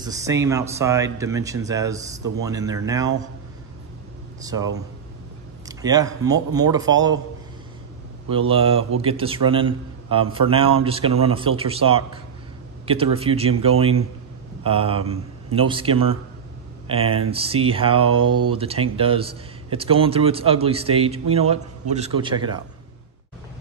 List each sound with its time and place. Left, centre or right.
0.0 s a man's voice: centre
4.4 s a man's voice: centre
8.3 s a man's voice: centre